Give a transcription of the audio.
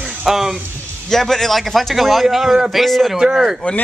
Yeah, but like if I took a log and hit you in the face with it, it would hurt, wouldn't it?